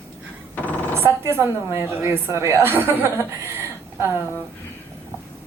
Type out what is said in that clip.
സത്യസന്ധമായ റിവ്യൂസ് പറയാ.